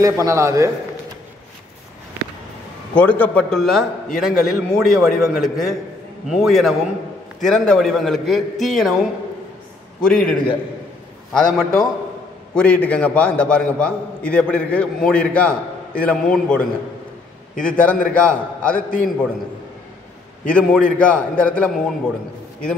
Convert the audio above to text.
பண்ணலாம். அது கொடுக்கப்பட்டுள்ள இடங்களில் மூடிய வடிவங்களுக்கு மூ எனவும் திறந்த வடிவங்களுக்கு தீ எனவும் குறியிடுங்க. அதை மட்டும் குறியிட்டுக்கங்கப்பா. இந்த பாருங்கப்பா, இது எப்படி இருக்குது? மூடி இருக்கா? இதில் மூணு போடுங்க. இது திறந்திருக்கா? அதை தீன்னு போடுங்க. இது மூடி இருக்கா? இந்த இடத்துல மூணு போடுங்க. இது.